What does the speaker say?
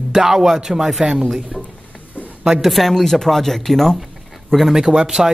Da'wah to my family. Like the family's a project, you know? We're going to make a website.